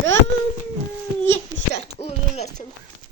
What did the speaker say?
74 uğurlu.